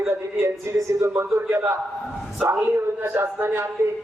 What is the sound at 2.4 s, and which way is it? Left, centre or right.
Speech, centre.